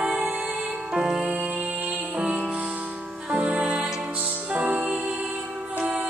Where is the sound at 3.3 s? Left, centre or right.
Right.